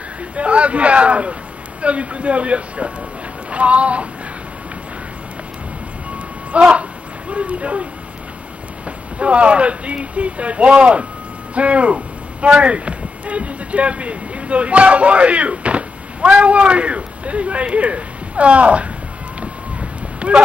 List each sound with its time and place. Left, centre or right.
0.4 s speech: right
6.5 s speech: right
19.4 s a sound: right